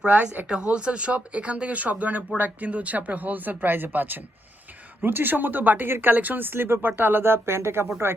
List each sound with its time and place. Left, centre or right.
0.0 s speech: centre; by 7.9 s right